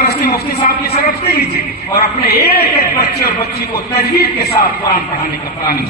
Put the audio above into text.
मुफ्ती साहब की सरपरस्ती लीजिए और अपने एक एक बच्चे और बच्ची को तजवीद के साथ कुरान पढ़ाने का प्लानिंग।